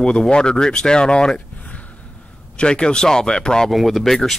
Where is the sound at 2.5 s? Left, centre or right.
Centre.